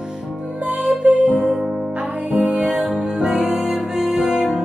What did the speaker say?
Maybe I am living.